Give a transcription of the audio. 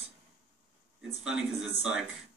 It's funny because it's like.